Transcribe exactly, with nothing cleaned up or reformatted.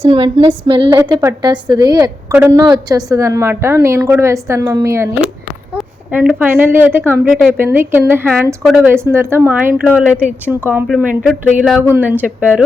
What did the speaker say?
వెంటనే స్మెల్ అయితే పట్టేస్తుంది, ఎక్కడున్నా వచ్చేస్తుంది అనమాట. నేను కూడా వేస్తాను మమ్మీ అని. అండ్ ఫైనల్లీ అయితే కంప్లీట్ అయిపోయింది. కింద హ్యాండ్స్ కూడా వేసిన తర్వాత మా ఇంట్లో వాళ్ళు అయితే ఇచ్చిన కాంప్లిమెంట్ ట్రీ లాగా ఉందని చెప్పారు.